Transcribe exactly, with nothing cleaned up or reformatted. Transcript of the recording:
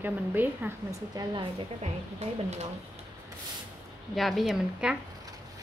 Cho mình biết ha, mình sẽ trả lời cho các bạn khi thấy bình luận. Rồi bây giờ mình cắt.